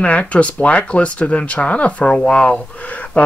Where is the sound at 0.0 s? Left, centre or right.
Left.